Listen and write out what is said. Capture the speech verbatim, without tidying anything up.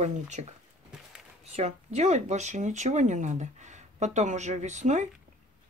Кончик. Все, делать больше ничего не надо. Потом уже весной